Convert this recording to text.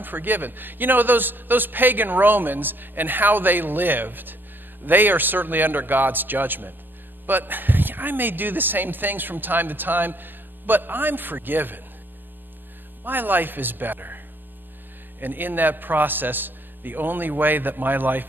Forgiven. You know, those pagan Romans and how they lived, they are certainly under God's judgment. But I may do the same things from time to time, but I'm forgiven. My life is better. And in that process, the only way that my life